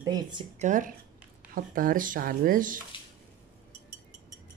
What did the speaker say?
حباية سكر، حطها رشة على الوجه.